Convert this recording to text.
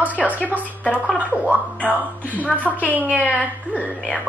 Vad ska jag? Ska jag bara sitta där och kolla på? Ja. Men fucking mumie.